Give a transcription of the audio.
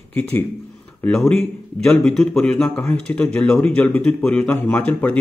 की थी। लाहौरी जल विद्युत परियोजना कहाँ स्थित है? लहौरी जल विद्युत परियोजना हिमाचल प्रदेश।